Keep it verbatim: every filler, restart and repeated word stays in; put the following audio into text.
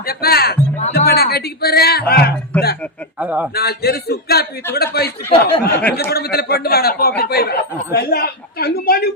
எப்பா, இந்த பண்ண கட்டிக்கு போற. இந்தா, நாலு தெரு சுக்கா பீத்து கூட போயிட்டு போ. இந்த குடும்பத்துல பொண்ணு வாடா, போ, அப்படி போய் வா. எல்லாம் தங்கமானி.